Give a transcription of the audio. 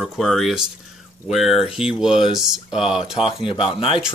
Aquarist, where he was talking about nitrates.